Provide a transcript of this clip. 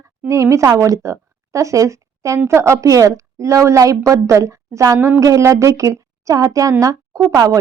नेहमीच आवडतं. तसेच त्यांचं अफेअर, लव्ह लाईफबद्दल जाणून घ्यायला देखील चाहत्यांना खूप आवडतं.